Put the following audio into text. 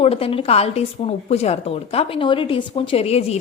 കൂടെ തന്നെ ഒരു 1/4 ടീസ്പൂൺ ഉപ്പ് ചേർത്ത് കൊടുക്കുക. പിന്നെ 1 ടീസ്പൂൺ ചെറിയ ജീരകം.